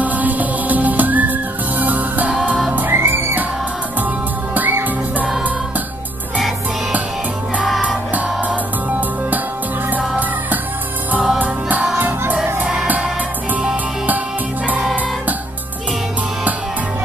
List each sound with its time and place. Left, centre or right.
0.0 s music: right
2.9 s music: right
8.1 s music: right
9.8 s music: right